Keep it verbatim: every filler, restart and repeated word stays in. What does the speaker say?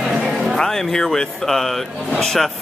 I am here with uh, Chef.